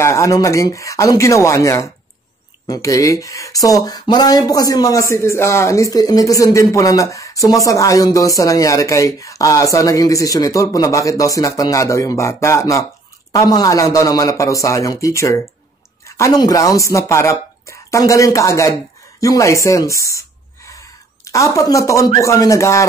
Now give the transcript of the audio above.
Anong ginawa niya? Okay? So, marami po kasi mga netizen din po na sumasang-ayon doon sa nangyari sa naging desisyon ni Tulfo na bakit daw sinaktan nga daw yung bata, na tama nga lang daw naman na parusahan yung teacher. Anong grounds na para tanggalin kaagad yung license? 4 na taon po kami nag-aaral.